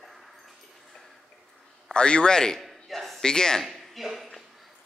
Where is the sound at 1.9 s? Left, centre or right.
Centre.